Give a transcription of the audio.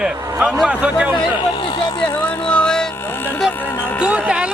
આમ પાછો કેવું છે? નહીં પડતી છે બેહવાનું હવે. તું ચાલો.